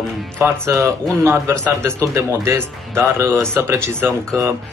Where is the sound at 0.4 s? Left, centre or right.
Right.